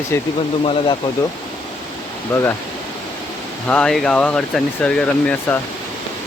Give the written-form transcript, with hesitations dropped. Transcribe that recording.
शेती पण तुम्हाला दाखवतो. बघा, हा आहे गावाकडचा निसर्गरम्य असा.